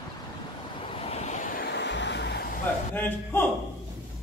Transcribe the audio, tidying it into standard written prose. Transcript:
Left, attention, huh.